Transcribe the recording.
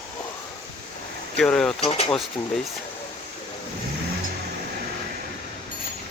Göray Oto Ostim'deyiz.